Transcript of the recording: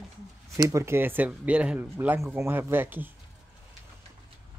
Sí, porque se viera el blanco como se ve aquí.